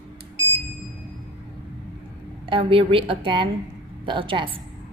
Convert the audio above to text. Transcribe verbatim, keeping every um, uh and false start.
And we read again the address.